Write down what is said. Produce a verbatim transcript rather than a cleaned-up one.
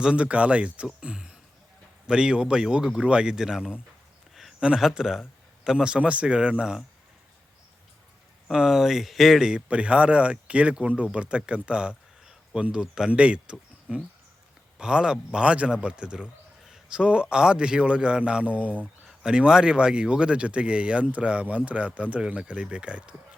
ಅದೊಂದು ಕಾಲ ಇತ್ತು. ಬರೀ ಒಬ್ಬ ಯೋಗ ಗುರುವಾಗಿದ್ದೆ ನಾನು. ನನ್ನ ಹತ್ತಿರ ತಮ್ಮ ಸಮಸ್ಯೆಗಳನ್ನು ಹೇಳಿ ಪರಿಹಾರ ಕೇಳಿಕೊಂಡು ಬರ್ತಕ್ಕಂಥ ಒಂದು ತಂಡ ಇತ್ತು. ಭಾಳ ಭಾಳ ಜನ ಬರ್ತಿದ್ದರು. ಸೊ ಆ ದಿಶೆಯೊಳಗೆ ನಾನು ಅನಿವಾರ್ಯವಾಗಿ ಯೋಗದ ಜೊತೆಗೆ ಯಂತ್ರ, ಮಂತ್ರ, ತಂತ್ರಗಳನ್ನ ಕಲಿಬೇಕಾಯಿತು.